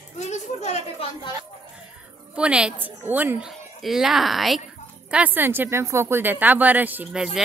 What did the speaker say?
Puneți un like ca să începem focul de tabără și bezelele.